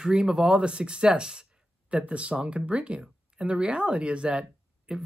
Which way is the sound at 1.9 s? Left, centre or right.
Right.